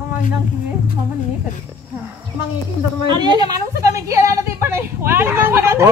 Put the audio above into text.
මම ඉඳන් කිව්වේ මම නෙමෙයි කරේ. මං ඒක හින්දා තමයි හරියට මනුස්සකම කියලා යන්න තිබ්බනේ. ඔයාලා.